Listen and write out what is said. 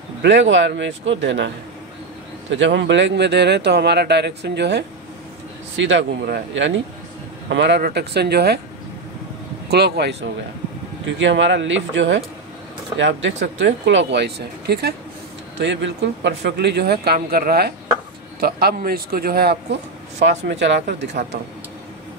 Black wire में इसको देना है। तो जब हम ब्लैक में दे रहे हैं तो हमारा डायरेक्शन जो है सीधा घूम रहा है, यानी हमारा रोटेशन जो है क्लॉकवाइज हो गया, क्योंकि हमारा लीफ जो है ये आप देख सकते हो क्लॉकवाइज है। ठीक है, तो ये बिल्कुल परफेक्टली जो है काम कर रहा है। तो अब मैं इसको जो है आपको फास्ट में चलाकर दिखाता हूँ।